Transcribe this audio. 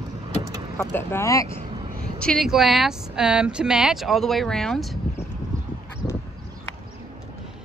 Pop that back. Tinted glass to match all the way around.